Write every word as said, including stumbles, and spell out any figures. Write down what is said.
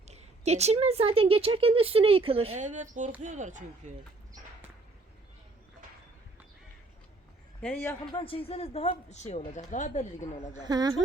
Geçilmez zaten, geçerken de üstüne yıkılır. Evet, korkuyorlar çünkü. Yani yakından çekseniz daha şey olacak, daha belirgin olacak. Hı hı.